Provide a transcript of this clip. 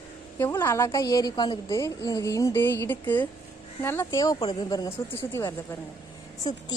எவ்வளோ அழகாக ஏறி உட்காந்துக்கிட்டு இதுங்களுக்கு இண்டு இடுக்கு நல்லா தேவைப்படுது பாருங்க. சுற்றி சுற்றி வருது பாருங்க. சுற்றி.